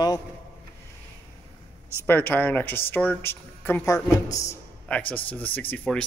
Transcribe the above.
Spare tire and extra storage compartments, access to the 60/40